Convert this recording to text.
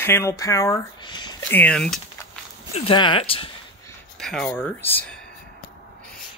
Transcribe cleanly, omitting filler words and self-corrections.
Panel power, and that powers.